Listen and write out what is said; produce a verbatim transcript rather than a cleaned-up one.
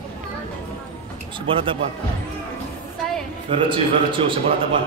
Sebarata pan. Ferrachi, Ferrachi, sebarata pan.